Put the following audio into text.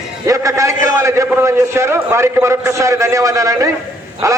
ఈ యొక్క కార్యక్రమాన్ని జయప్రదం చేశారు. వారికి మరొక్కసారి ధన్యవాదాలండి.